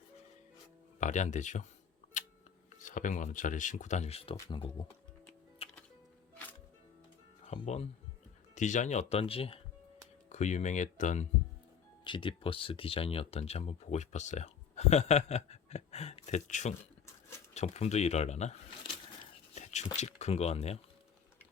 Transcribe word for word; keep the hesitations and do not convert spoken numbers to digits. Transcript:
말이 안 되죠. 사백만 원짜리 신고 다닐 수도 없는 거고. 한번 디자인이 어떤지, 그 유명했던 지디퍼스 디자인이 어떤지 한번 보고 싶었어요. 대충 정품도 이럴라나? 대충 찍은 것 같네요.